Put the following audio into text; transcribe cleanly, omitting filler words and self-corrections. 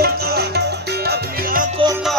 अपनी आंखों का।